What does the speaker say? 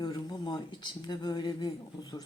Ama içimde böyle bir huzur.